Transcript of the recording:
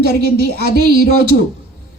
జరిగింది. అదే ఈరోజు.